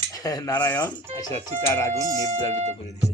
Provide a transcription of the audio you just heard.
নারায়ণ এসে চিতার আগুন নির্বাপিত করে দিয়েছে।